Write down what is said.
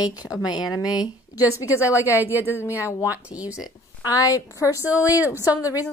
Of my anime. Just because I like an idea doesn't mean I want to use it. I personally, some of the reasons